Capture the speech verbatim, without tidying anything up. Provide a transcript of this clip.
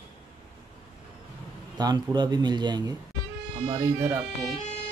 तानपुरा भी मिल जाएंगे। हमारे इधर आपको।